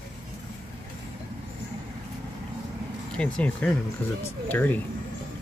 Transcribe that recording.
Can't see it clearly because it's dirty.